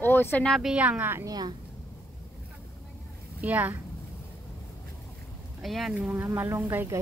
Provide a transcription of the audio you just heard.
Oh, sinabi niya nga niya. Yeah. Ayan, mga malunggay, guys.